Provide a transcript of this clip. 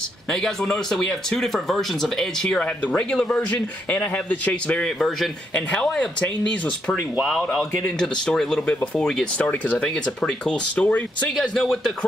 Now, you guys will notice that we have two different versions of Edge here. I have the regular version and I have the Chase variant version, and how I obtained these was pretty wild. I'll get into the story a little bit before we get started because I think it's a pretty cool story. So you guys know, with the